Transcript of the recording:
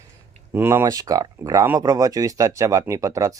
नमस्कार, ग्रामप्रभा 24 तासच्या बातमीपत्रात.